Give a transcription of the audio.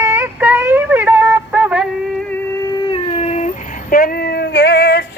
കൈവിടാത്തവൻ N Yeshu.